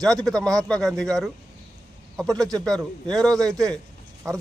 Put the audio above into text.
జాతిపిత మహాత్మా గాంధీ గారు అప్పట్లో చెప్పారు, ఏ రోజైతే